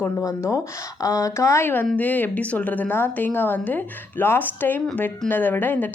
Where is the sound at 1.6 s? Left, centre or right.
Left.